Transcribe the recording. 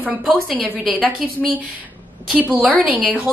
From posting every day. That keeps me keep learning and